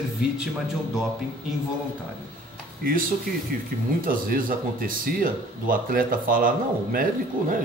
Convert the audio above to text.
Vítima de um doping involuntário. Isso que muitas vezes acontecia, do atleta falar, não, o médico, né?